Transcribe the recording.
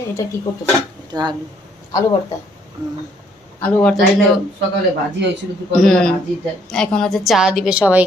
এটা কি করতে? এটা আলু। আলু ভর্তা। আলু ভর্তার জন্য সকালে ভাজি হয়েছিল, দুপুরবেলা ভাজি। এখন হচ্ছে চা দিবে সবাই।